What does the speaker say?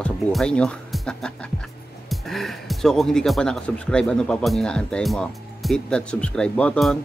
Sa buhay nyo. So kung hindi ka pa nakasubscribe, ano pa pang inaantay mo? Hit that subscribe button.